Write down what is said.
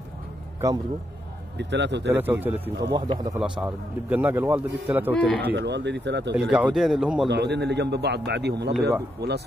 كم بتقول؟ دي ب 33. 33. طب واحدة واحدة في الأسعار. يبقى الناقة الوالدة دي ب 33. الناقة الوالدة دي 33. القعودين اللي هم القعودين اللي جنب بعض بعديهم الأبيض والاصفر.